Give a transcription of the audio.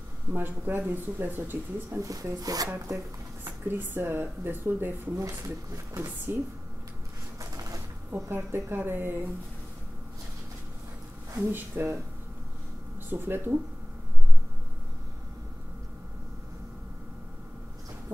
M-aș bucura din suflet să o citiți, pentru că este o carte scrisă destul de frumos, de cursiv, o carte care mișcă sufletul.